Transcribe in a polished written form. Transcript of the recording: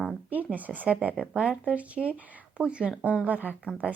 Bir neçə səbəbi vardır ki, bu gün onlar haqqında.